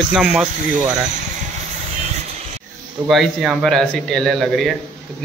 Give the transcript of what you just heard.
कितना मस्त व्यू आ रहा है। तो गाइस यहाँ पर ऐसी टेलें लग रही है। कितनी।